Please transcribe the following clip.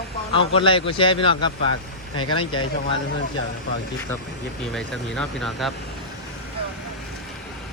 เอากดไลค์กดแชร์พี่น้องครับฝากให้กำลังใจช่องวันเพื่อนเสี่ยวนะฝากคลิปต่อไปคลิปนี้ไว้สมีเนาะพี่น้องครับ